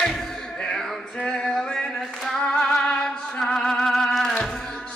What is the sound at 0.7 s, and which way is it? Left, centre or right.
Singing, centre.